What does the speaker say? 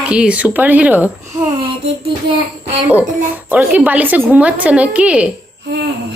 কি super hero? হ্যাঁ, দিকে। ওরা কি বালিশে ঘুমাচ্ছে নাকি? হ্যাঁ।